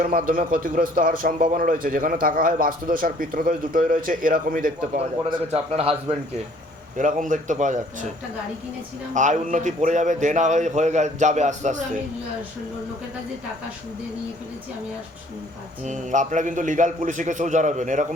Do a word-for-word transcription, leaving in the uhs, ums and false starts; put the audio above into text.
মাধ্যমে ক্ষতিগ্রস্ত হওয়ার সম্ভাবনা রয়েছে। যেখানে থাকা হয় বাস্তুদোষ আর পিতৃদোষ দুটোই রয়েছে, এরকমই দেখতে পাওয়া যায়। করে রেখেছে আপনার হাজবেন্ডকে, এরকম দেখতে পাওয়া যাচ্ছে। একটা গাড়ি কিনেছিলাম, আয় উন্নতি পড়ে যাবে, দেনা হয়ে হয়ে যাবে আস্তে আস্তে। আমি লোকের কাছে টাকা সুদে নিয়ে ফেলেছি, আমি আর পাচ্ছি না। হুম, আপনারা কিন্তু লিগাল পুলিশে কেসেও জড়াবেন এরকম।